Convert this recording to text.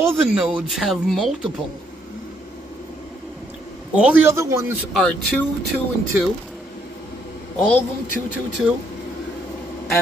All the nodes have multiple. All the other ones are 2, 2, and 2. All of them 2, 2, 2.